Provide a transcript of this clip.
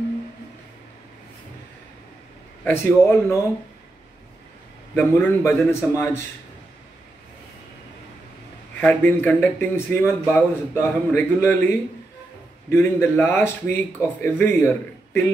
As you all know, the Mulund Bhajana Samaj had been conducting Srimad Bhagavata Saptaham regularly during the last week of every year till